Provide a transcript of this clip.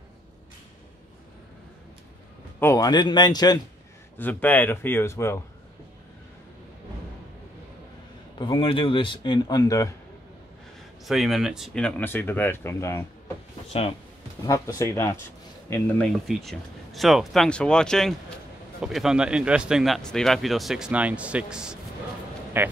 Oh, I didn't mention there's a bed up here as well. But if I'm going to do this in under 3 minutes, you're not going to see the bed come down. So you'll have to see that in the main feature. So thanks for watching. Hope you found that interesting. That's the Rapido 696F.